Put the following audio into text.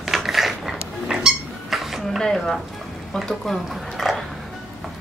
ライは男の子だから。